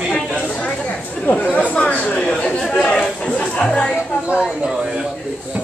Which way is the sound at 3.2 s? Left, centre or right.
Centre.